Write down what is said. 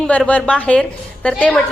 बरोबर बाहेर. तर ते म्हटले.